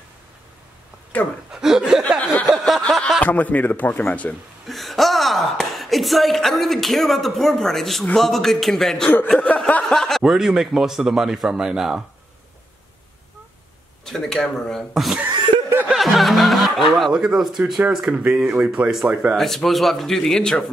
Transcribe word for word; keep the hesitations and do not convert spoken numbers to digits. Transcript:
Come on. Come with me to the porn convention. Ah, it's like, I don't even care about the porn part. I just love a good convention. Where do you make most of the money from right now? Turn the camera around. Oh wow, look at those two chairs conveniently placed like that. I suppose we'll have to do the intro from